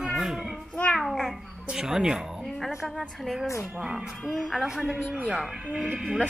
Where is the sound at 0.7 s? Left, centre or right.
Left.